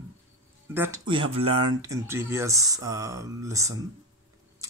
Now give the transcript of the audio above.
That we have learned in previous lesson.